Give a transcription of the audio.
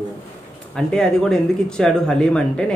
అంటే అది కూడా ఎందుకు ఇచ్చాడు హలీం అంటే,